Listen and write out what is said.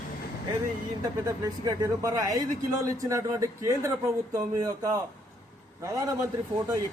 ఏది ఇంత పెద్ద ఫ్లెక్సీ కట్టారు. మరి 5 కిలోలు ఇచ్చినటువంటి కేంద్ర ప్రభుత్వం యొక్క ప్రధానమంత్రి ఫోటో.